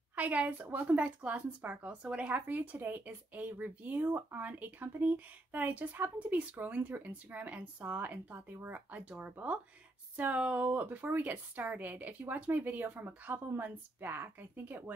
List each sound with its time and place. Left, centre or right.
0.1 s a woman's voice: centre